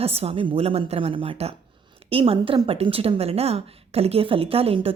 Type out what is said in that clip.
స్వామి మూలమంత్రం అన్నమాట. ఈ మంత్రం పఠించడం వలన కలిగే ఫలితాలేంటో.